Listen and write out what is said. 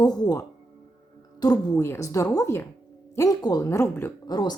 Кого турбує здоров'я, я ніколи не роблю розклад.